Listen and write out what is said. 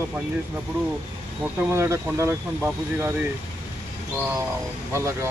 పనిచేసినప్పుడు మొట్టమొదట కొండా లక్ష్మణ్ బాపూజీ గారి వాళ్ళ.